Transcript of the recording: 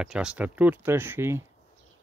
Această turtă și